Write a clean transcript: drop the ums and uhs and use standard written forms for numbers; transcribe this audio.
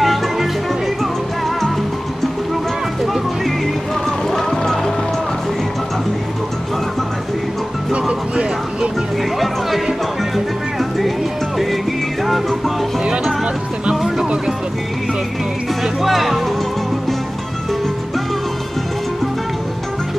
Jo, nes moterys tai matosi, kad tokios vat, visos, nu, užsikietosios.